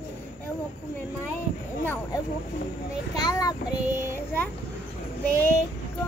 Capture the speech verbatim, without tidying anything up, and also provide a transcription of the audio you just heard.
Eu vou comer mais... Não, eu vou comer calabresa, bacon.